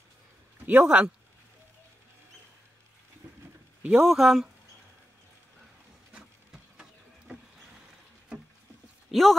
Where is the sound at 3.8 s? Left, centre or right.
Centre.